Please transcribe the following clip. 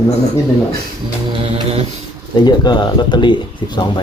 นิดนึงอ่ะ ได้เยอะก็ลอตเตอรี่12ใบ